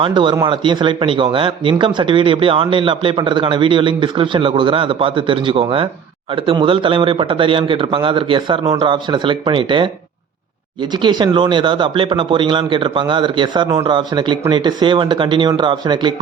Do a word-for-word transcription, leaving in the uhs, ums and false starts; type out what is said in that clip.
ஆண்டு வருமானத்தையும் செலக்ட் பண்ணிக்கோங்க. இன்கம் சர்டிஃபிகேட் எப்படி ஆன்லைனில் அப்ளை பண்ணுறதுக்கான வீடியோ லிங்க் டிஸ்கிரிப்ஷனில் கொடுக்குறேன். அதை பார்த்து தெரிஞ்சுக்கோங்க. அடுத்து முதல் தலைமுறை பட்டதாரியான்னு கேட்டிருப்பாங்க. அதற்கு எஸ்ஆர் நோன்ற ஆப்ஷனை செலக்ட் பண்ணிட்டு, எஜுகேஷன் லோன் ஏதாவது அப்ளை பண்ண போறீங்களான்னு கேட்டிருப்பாங்க. அதற்கு எஸ்ஆர் நோன்ற ஆப்ஷனை கிளிக் பண்ணிட்டு, சேவ் அண்ட் கண்டினியூன்ற ஆப்ஷனை கிளிக்.